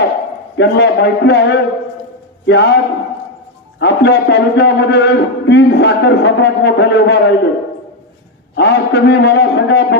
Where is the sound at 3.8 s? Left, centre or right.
Left.